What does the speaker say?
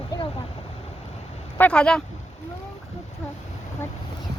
빨리 가자.